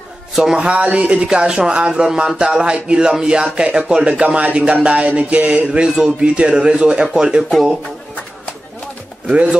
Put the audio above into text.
Somo haali éducation environnementale, haqqillam yaat kay école de Gamaji, ganda ene jeeye réseau biteɗo réseau école éco réseau.